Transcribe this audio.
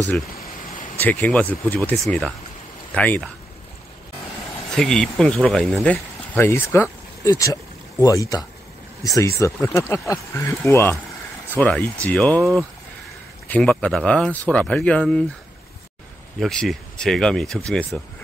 제 갱밭을 보지 못했습니다. 다행이다. 색이 이쁜 소라가 있는데 과연 있을까? 으차, 우와, 있다. 있어, 있어. 우와, 소라 있지요. 갱밭 가다가 소라 발견. 역시 제 감이 적중했어.